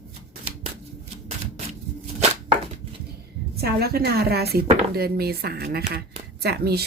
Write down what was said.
ชาวลัคนาราศีตุลเดือนเมษายนนะคะ จะมี